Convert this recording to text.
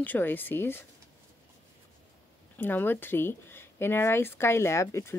Choice is number 3, NRI Skylab. It will